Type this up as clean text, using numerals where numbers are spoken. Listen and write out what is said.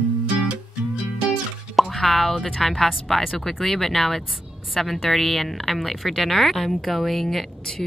How the time passed by so quickly, but now it's 7:30 and I'm late for dinner. I'm going to